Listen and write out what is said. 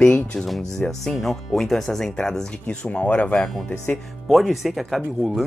Baits, vamos dizer assim, não? Ou então essas entradas de que isso uma hora vai acontecer, pode ser que acabe rolando.